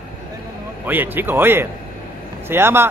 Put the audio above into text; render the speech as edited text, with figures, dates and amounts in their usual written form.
Oye, chicos, oye. Se llama